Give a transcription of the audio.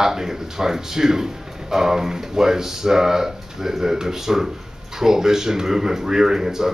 Happening at the time too was the sort of prohibition movement rearing its